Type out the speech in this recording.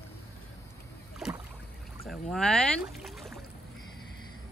So 1.